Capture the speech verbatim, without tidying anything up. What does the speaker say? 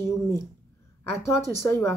You mean? I thought you said you are.